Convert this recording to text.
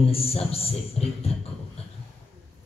सबसे पृथक होगा।